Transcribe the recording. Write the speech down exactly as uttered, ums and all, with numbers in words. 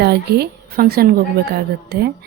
ಆಗಿ ಫಂಕ್ಷನ್ಗೆ ಹೋಗಬೇಕಾಗತ್ತೆ.